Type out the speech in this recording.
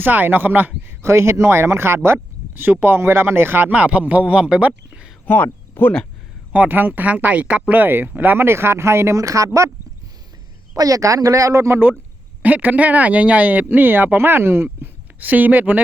ทรายเนาะครับเนาะ เคยเฮ็ดน้อยแล้วมันขาดเบิด สู่ป่องเวลามันได้ขาดมา พร้อมๆๆ ไปเบิด ฮอดพุ้นน่ะ ฮอดทางใต้กลับเลย เวลามันได้ขาดไฮ่นี่มันขาดเบิด พ่อใหญ่การก็เลยเอารถมาดุด เฮ็ดคันแทนาใหญ่ๆ นี่ประมาณ 4 เมตรพุ้นเด้